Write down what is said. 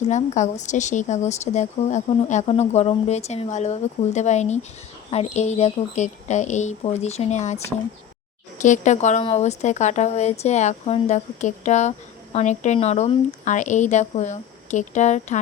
কাগজটা, সেই কাগজটা দেখো এখনও গরম রয়েছে, আমি ভালোভাবে খুলতে পারিনি। আর এই দেখো কেকটা এই পজিশনে আছে। কেকটা গরম অবস্থায় কাটা হয়েছে। এখন দেখো কেকটা অনেকটাই নরম। আর এই দেখো কেকটা।